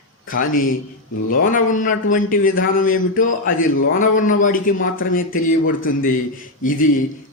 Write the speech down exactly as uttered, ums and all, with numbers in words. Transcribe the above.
కానీ లోన ఉన్నటువంటి విధానం ఏమిటో అది లోన ఉన్నవాడికి మాత్రమే తెలియబడుతుంది. ఇది.